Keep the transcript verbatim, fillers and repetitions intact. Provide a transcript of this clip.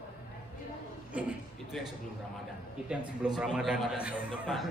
Itu yang sebelum Ramadan. Itu yang sebelum, Ramadan. Sebelum Ramadan tahun depan.